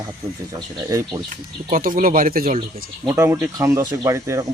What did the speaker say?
হাত তুলছে চাষিরা, এই পরিস্থিতি। কতগুলো বাড়িতে জল ঢুকেছে? মোটামুটি খান দশেক বাড়িতে এরকম।